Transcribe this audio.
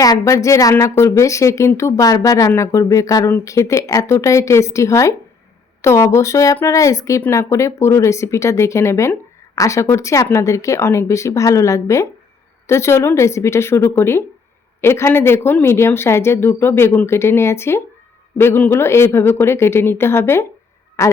একবার যে রান্না করবে সে কিন্তু বারবার রান্না করবে, কারণ খেতে এতটাই টেস্টি হয়। তো অবশ্যই আপনারা স্কিপ না করে পুরো রেসিপিটা দেখে নেবেন। আশা করছি আপনাদেরকে অনেক বেশি ভালো লাগবে। তো চলুন রেসিপিটা শুরু করি। এখানে দেখুন মিডিয়াম সাইজের দুটো বেগুন কেটে নিয়েছি। বেগুনগুলো এইভাবে করে কেটে নিতে হবে। আর